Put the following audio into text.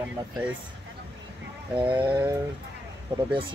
On my face. But obviously.